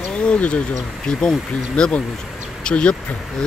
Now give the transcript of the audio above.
저기 저 비봉, 매봉 그죠. 저 옆에.